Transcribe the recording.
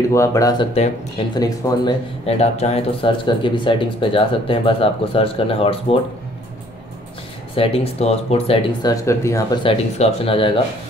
को आप बढ़ा सकते हैं इन्फिनिक्स फ़ोन में। एंड आप चाहें तो सर्च करके भी सेटिंग्स पे जा सकते हैं। बस आपको सर्च करना है हॉटस्पॉट सेटिंग्स, तो hotspot settings search करती है, यहाँ पर सेटिंग्स का ऑप्शन आ जाएगा।